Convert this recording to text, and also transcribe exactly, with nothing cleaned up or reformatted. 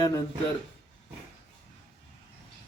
त्यानंतर.